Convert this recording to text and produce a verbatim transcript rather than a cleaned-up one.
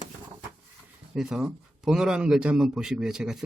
그래서 번호라는 글자 한번 보시고요. 제가.